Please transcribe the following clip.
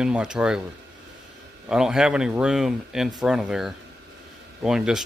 In my trailer. I don't have any room in front of there going this